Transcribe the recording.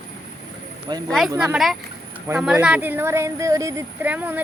Guys, നമ്മുടെ നാട്ടിൽ എന്ന് പറയുന്നത് ഒരു ഇത് ഇത്രയും 3.